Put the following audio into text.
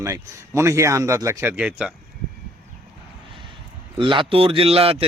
नाही, म्हणून हे अंदाज लक्षात घ्यायचा. लातूर जिल्हा.